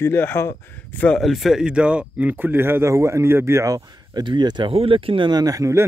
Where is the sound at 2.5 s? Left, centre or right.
Right.